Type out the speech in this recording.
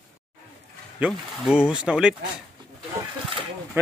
Yun, buhos na ulit.